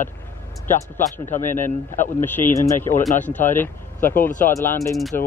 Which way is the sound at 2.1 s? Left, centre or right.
Centre.